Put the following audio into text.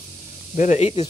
Better eat this.